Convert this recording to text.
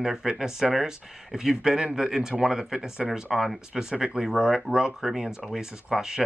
Their fitness centers. If you've been into one of the fitness centers on specifically Royal Caribbean's Oasis class ships,